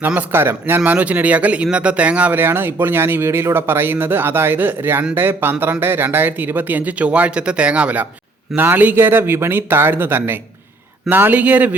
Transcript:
നമസ്കാരം, ഞാൻ മനോജ് നെടിയാക്കൽ. ഇന്നത്തെ തേങ്ങാവിലയാണ് ഇപ്പോൾ ഞാൻ ഈ വീഡിയോയിലൂടെ പറയുന്നത്. അതായത് 2/12/2025 ചൊവ്വാഴ്ചത്തെ തേങ്ങാവില. നാളികേര വിപണി താഴ്ന്നു തന്നെ. നാളികേര.